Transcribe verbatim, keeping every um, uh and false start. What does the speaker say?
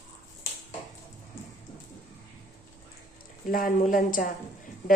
लहान मुलांच्या.